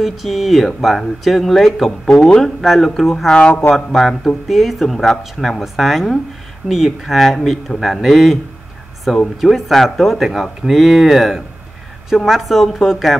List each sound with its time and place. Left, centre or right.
0.0 s speech: centre
3.3 s speech: left
3.7 s speech: centre
9.4 s speech: centre